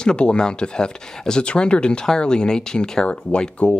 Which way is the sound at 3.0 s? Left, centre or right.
Left.